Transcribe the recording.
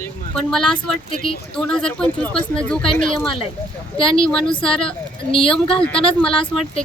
पण मला असं वाटतं की 2025पासून जो काही नियम आला आहे, त्या नियमानुसार नियम घालतानाच मला असं वाटतं.